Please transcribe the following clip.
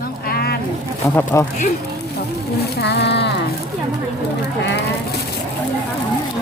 น้องอาน เอาครับเอา ขอบคุณค่ะ ค่ะ